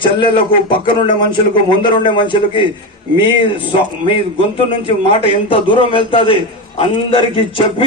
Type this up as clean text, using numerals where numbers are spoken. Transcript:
చెల్లెళ్లకు, పక్కనుండే మనుషులకు, ముందరుండే మనుషులకి మీ గొంతు నుంచి మాట ఎంత దూరం వెళ్తుంది అందరికీ చెప్పి.